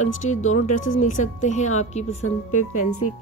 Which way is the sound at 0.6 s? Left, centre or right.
Left.